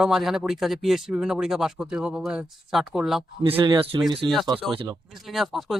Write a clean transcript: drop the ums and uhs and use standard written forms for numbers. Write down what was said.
মাঝখানে পরীক্ষা আছে, পিএসসি বিভিন্ন পরীক্ষা পাস করতে স্টার্ট করলাম। মিসলেনিয়াস ছিল, মিসলেনিয়াস পাস করেছিলাম। মিসলেনিয়াস পাস করে।